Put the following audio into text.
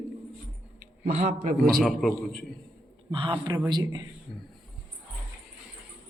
Mahaprabhuji. Mahaprabhuji. Mahaprabhuji.